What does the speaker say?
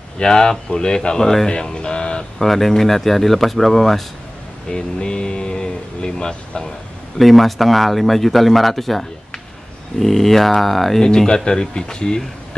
Ya boleh kalau boleh. Ada yang minat. Kalau ada yang minat ya, dilepas berapa Mas? Ini 5,5. 5,5, 5.500.000 ya? Iya. Iya, ini juga dari biji.